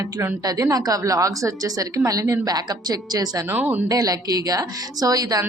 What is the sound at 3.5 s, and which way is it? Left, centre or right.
Speech, right.